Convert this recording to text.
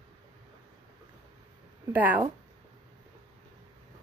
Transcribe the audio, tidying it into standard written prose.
Bow.